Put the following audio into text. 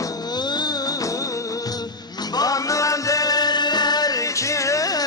Bana derler ki.